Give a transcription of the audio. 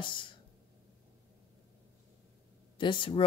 This